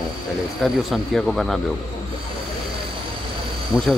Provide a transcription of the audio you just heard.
El Estadio Santiago Bernabéu. Muchas